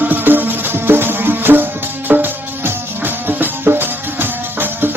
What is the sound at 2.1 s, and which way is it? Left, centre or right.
Music, right.